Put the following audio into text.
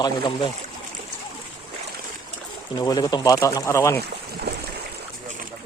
Aking gagamba eh. Hinuhuli ko tong bata ng arawan.